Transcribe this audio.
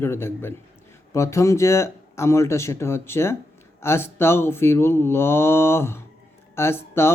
দেখবেন। প্রথম যে আমলটা সেটা হচ্ছে আস্তাগফিরুল্লাহ।